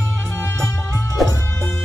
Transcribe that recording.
(no speech)